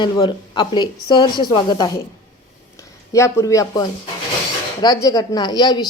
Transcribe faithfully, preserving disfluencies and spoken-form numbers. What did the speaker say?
चॅनलवर आपले सहर्ष स्वागत आहे. यापूर्वी आपण राज्यघटना या विषयी.